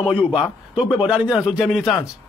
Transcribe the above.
Ọmọ Yorùbá tó gbé bọ̀dá ní tó jẹ́ militant.